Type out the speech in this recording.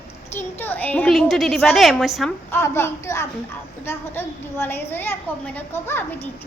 কিন্তু মোক লিংকটো দি দিবা দেই, মই চাম। অঁ, লিংকটো আপোনাহঁতক দিব লাগে যদি কমেণ্টত ক'ব, আমি দি দিম।